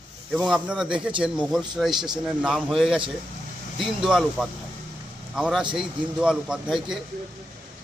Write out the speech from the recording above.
এবং আপনারা দেখেছেন মোগলসরাই স্টেশনের নাম হয়ে গেছে দীনদয়াল উপাধ্যায়। আমরা সেই দীনদয়াল উপাধ্যায়কে